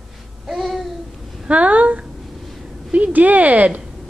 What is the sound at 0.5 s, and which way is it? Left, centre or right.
Babbling, centre.